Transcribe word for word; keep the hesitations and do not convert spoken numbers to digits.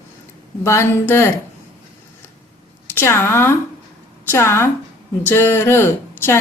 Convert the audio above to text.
बंदर. चा चा जर.